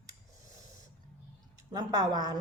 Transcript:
น้ำปลาหวาน